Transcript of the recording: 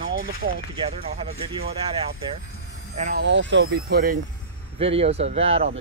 All in the fall together, and I'll have a video of that out there. And I'll also be putting videos of that on the